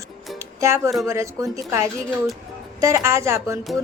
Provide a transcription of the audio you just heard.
त्याबरोबरच कोणती काळजी घेऊ, तर आज आपण पूर्ण.